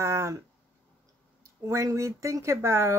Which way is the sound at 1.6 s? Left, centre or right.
Right.